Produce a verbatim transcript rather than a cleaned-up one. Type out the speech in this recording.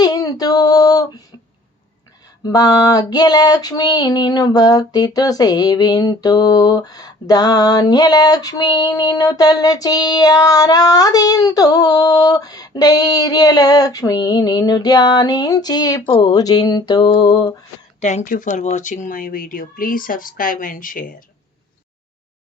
భాగ్యలక్ష్మి నిన్ను భక్తితో సేవింతు, ధాన్యలక్ష్మి నిన్ను తలచి ఆరాధింతు, ధైర్యలక్ష్మి నిన్ను ధ్యానించి పూజింతు. Thank you for watching my video. Please subscribe and share.